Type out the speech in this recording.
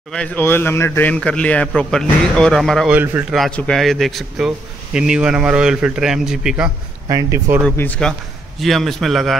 तो guys oil हमने drain कर लिया है प्रॉपरली और हमारा ऑयल फिल्टर आ चुका है, ये देख सकते हो। ये न्यू वन हमारा ऑयल फिल्टर है MGP का, 94 रुपीज़ का, ये हम इसमें लगा।